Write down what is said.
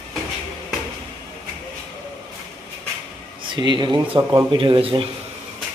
সিঁড়ি রেলিং সব কমপ্লিট হয়ে গেছে।